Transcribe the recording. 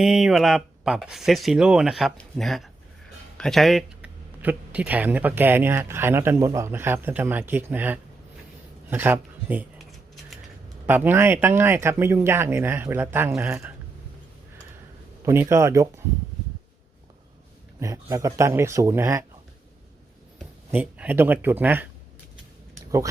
นี่เวลาปรับ set zero นะครับนะฮะ เขาใช้ ชุดที่แถมในปากแกเนี่ยฮะคลายน็อตด้านบนออกนะครับท่านสมาชิกนะฮะ นะครับ นี่ ปรับง่ายตั้งง่ายครับ ไม่ยุ่งยากเลยนะเวลาตั้งนะฮะ ตัวนี้ก็ยก นะแล้วก็ตั้งเลข0นะฮะ นี่ให้ตรงกับจุดนะ